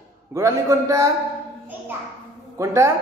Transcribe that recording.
গোড়ালি কোনটা? কোনটা?